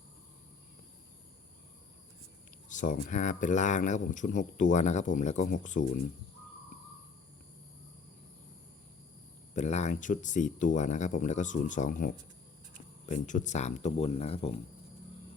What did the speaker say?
25เป็นล่างนะครับผมชุด 6 ตัวนะครับผมแล้วก็ 60 เป็นล่างชุด 4 ตัวนะครับผมแล้วก็ 026 เป็นชุด 3 ตัวบนนะครับผม